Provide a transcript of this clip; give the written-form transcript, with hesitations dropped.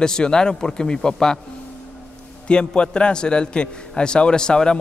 Impresionaron porque mi papá tiempo atrás era el que a esa hora estaba.